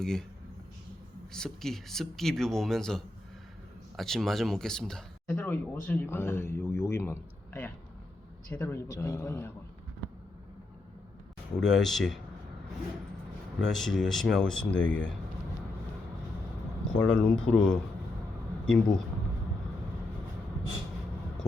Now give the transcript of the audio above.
여기 습기 view 보면서 아침 마저 먹겠습니다. 제대로 이 옷을 입었나? 아유, 여기만. 아야, 제대로 자. 입었냐고. 우리 아저씨 열심히 하고 있습니다. 이게 쿠알라룸푸르 인부.